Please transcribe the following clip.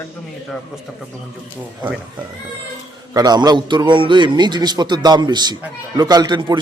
একদমই এটা প্রস্তাবটা গ্রহণযোগ্য হবে না। কারণ আমরা উত্তরবঙ্গে এমনি জিনিসপত্রের দাম বেশি, লোকাল ট্রেন।